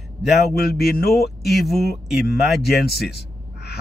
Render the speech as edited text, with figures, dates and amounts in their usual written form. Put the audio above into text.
There will be no evil emergencies.